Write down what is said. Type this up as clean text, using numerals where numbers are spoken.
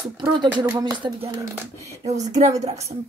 Supru, takže doufám, že jste viděli, nebo s Gravitraxem.